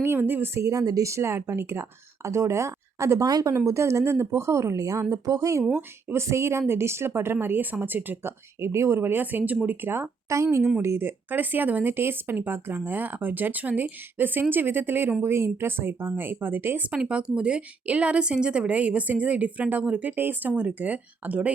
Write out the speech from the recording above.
தண்ணியை வந்து இவ செய்கிற அந்த டிஷ்ஷில் ஆட் பண்ணிக்கிறா. அதோட அதை பாயில் பண்ணும்போது அதுலேருந்து அந்த புகை வரும் இல்லையா, அந்த புகையும் இவ செய்கிற அந்த டிஷ்ஷில் படுற மாதிரியே சமைச்சிட்ருக்கா. எப்படியோ ஒரு வழியாக செஞ்சு முடிக்கிறா. டைமிங்கும் முடியுது. கடைசியாக அதை வந்து டேஸ்ட் பண்ணி பார்க்குறாங்க. அப்போ ஜட்ஜ் வந்து இவ செஞ்ச விதத்துலேயே ரொம்பவே இம்ப்ரெஸ் ஆகிப்பாங்க. இப்போ அதை டேஸ்ட் பண்ணி பார்க்கும்போது எல்லாரும் செஞ்சதை விட இவ செஞ்சது டிஃப்ரெண்ட்டாகவும் இருக்குது, டேஸ்ட்டாகவும் இருக்குது. அதோட.